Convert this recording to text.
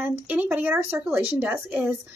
And anybody at our circulation desk is